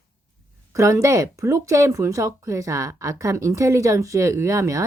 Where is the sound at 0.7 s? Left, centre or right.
Right.